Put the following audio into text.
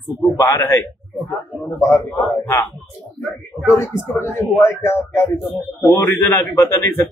सुखरूप बाहर है। उन्होंने बाहर निकाला है। हाँ। तो ये किसकी वजह से हुआ है, क्या क्या रीजन हो सकता है? वो रीजन अभी बता नहीं सकते।